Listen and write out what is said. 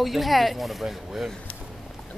You had want to bring awareness.